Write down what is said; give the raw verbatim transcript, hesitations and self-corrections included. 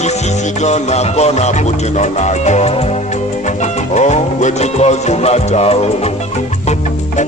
You see sit down na corner putting on a job. Oh, wetin cause the matter oh.